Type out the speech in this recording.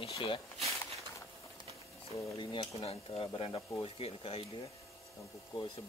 Malaysia eh. So hari ni aku nak hantar barang dapur sikit dekat Haider. Sekarang pukul